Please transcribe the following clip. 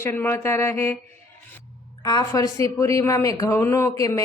મળતા રહે. આ ફરસી પૂરીમાં મેં ઘઉંનો કે